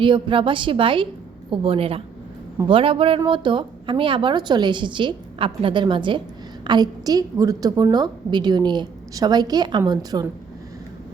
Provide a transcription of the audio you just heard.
প্রিয় প্রবাসী ভাই ও বোনেরা, বরাবরের মতো আমি আবারও চলে এসেছি আপনাদের মাঝে আরেকটি গুরুত্বপূর্ণ ভিডিও নিয়ে। সবাইকে আমন্ত্রণ।